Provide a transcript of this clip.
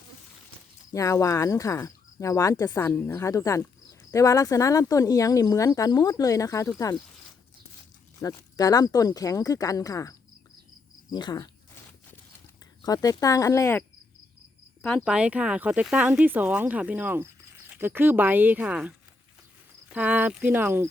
หญ้าหวานค่ะหญ้าหวานจะสั่นนะคะ ทุกท่าน แต่ว่าลักษณะลำต้นอีหยังนี่เหมือนกันหมดเลยนะคะ ทุกท่าน แล้วก็ลำต้นแข็งคือกันค่ะ นี่ค่ะ ข้อแตกต่างอันแรก ผ่านไปค่ะ ข้อแตกต่างอันที่สองค่ะ พี่น้อง ก็คือใบค่ะ ถ้าพี่น้อง